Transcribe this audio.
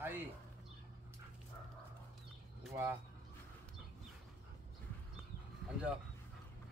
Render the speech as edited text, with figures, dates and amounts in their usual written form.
아이, 이리 와. 앉아.